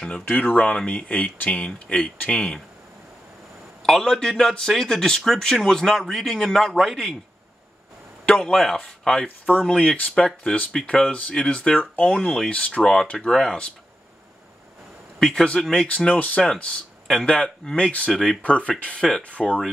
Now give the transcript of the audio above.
Of Deuteronomy 18:18. Allah did not say the description was not reading and not writing. Don't laugh. I firmly expect this because it is their only straw to grasp. Because it makes no sense, and that makes it a perfect fit for